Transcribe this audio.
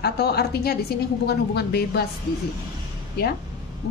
Atau artinya di sini hubungan-hubungan bebas di sini, ya.